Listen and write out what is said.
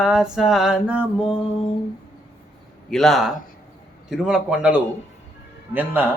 నమో. ఇలా తిరుమల కొండలు నిన్న.